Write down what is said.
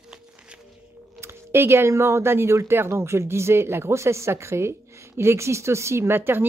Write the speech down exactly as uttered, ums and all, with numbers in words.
Également Dany Doltaire, donc je le disais, La grossesse sacrée. Il existe aussi Maternité.